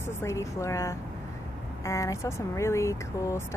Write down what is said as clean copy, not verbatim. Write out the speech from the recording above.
This is Lady Flora, and I saw some really cool stuff.